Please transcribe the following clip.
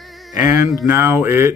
And now it